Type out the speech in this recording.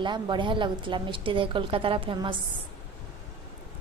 ବଢ଼ିଆ ଲାଗୁଥିଲା। ମିଷ୍ଟି ଦହି କୋଲକାତାର ଫେମସ୍।